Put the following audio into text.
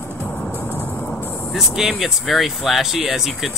This game gets very flashy, as you could